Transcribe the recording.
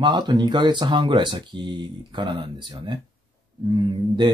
まあ、あと2ヶ月半ぐらい先からなんですよね。で、